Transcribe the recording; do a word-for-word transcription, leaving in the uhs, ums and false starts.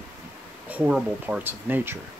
horrible parts of nature.